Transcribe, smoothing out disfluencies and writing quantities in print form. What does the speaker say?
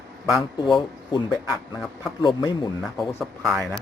บางตัวฝุ่นไปอัดนะครับ พัดลมไม่หมุนนะ power supply นะ